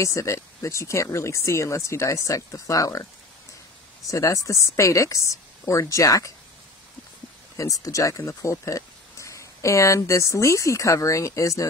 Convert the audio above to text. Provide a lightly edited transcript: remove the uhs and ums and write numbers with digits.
Of it that you can't really see unless you dissect the flower. So that's the spadix, or jack, hence the jack in the pulpit. And this leafy covering is known